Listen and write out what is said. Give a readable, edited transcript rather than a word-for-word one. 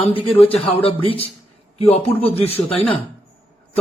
ডান দিকে রয়েছে হাওড়া ব্রিজ। কি অপূর্ব দৃশ্য, তাই না?